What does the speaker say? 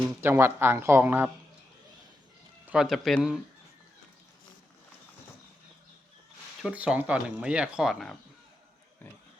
จังหวัดอ่างทองนะครับ ก็จะเป็น ชุด2ต่อ1ไม่แยกคอดนะครับ